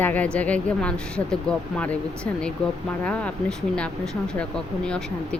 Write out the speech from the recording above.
জায়গায় জায়গায় গিয়ে মানুষের সাথে গপ মারে, বুঝছেন? এই গপ মারা আপনি শুনে আপনার সংসারে কখনোই অশান্তি।